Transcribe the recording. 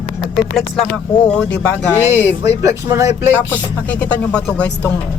Nagpe-flex lang ako, oh, di ba guys? Sige, i-flex mo na, i-flex. Tapos nakikita nyo ba to guys, tong